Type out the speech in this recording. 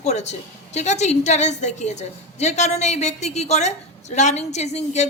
করেছে, ঠিক আছে, ইন্টারেস্ট দেখিয়েছে, যে কারণে এই ব্যক্তি কি করে, running chasing game.